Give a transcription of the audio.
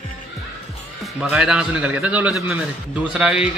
बाकायदा आंसू निकल गया था जोलो चिप में मेरे। दूसरा भी।